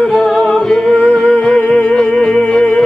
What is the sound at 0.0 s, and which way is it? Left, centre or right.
Music, centre.